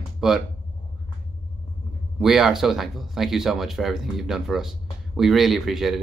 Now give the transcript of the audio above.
But we are so thankful. Thank you so much for everything you've done for us. We really appreciate it.